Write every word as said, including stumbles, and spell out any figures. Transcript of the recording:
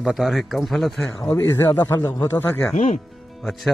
बता रहे कम फलत है और इससे ज्यादा फल होता था क्या? हम्म। अच्छा।